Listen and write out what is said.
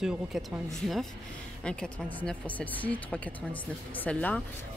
2,99 €, 1,99 € pour celle-ci, 3,99 € pour celle-là.